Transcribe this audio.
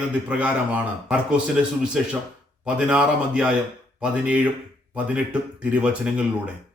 ഇപ്രകാരമാണ്. മർക്കോസിന്റെ സുവിശേഷം 16-ാം അധ്യായം 17ഉം 18ഉം തിരുവചനങ്ങളിലൂടെ.